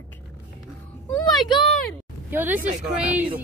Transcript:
Oh my god! Yo, this is crazy.